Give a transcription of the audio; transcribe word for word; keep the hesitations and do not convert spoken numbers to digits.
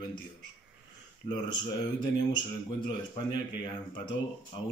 Veintidós. Los, hoy teníamos el encuentro de España que empató a